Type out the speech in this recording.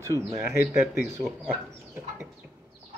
Too, man. I hit that thing so hard.